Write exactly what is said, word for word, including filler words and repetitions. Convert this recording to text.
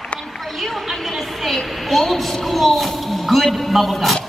And for you, I'm gonna say old school good bubblegum.